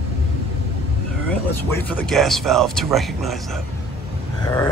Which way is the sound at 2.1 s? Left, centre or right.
Centre.